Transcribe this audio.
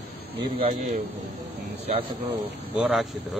ನೀರಿಗಾಗಿ ಶಾಸಕರು ಬೋರ್ ಹಾಕ್ಸಿದ್ರು.